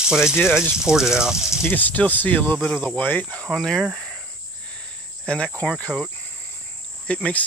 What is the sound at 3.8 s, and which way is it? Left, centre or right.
Speech, centre.